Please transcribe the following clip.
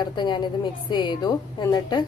ചേർത്ത് ഞാനിത് മിക്സ് ചെയ്തു. എന്നിട്ട്